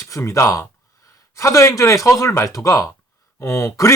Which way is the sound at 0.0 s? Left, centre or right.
Left.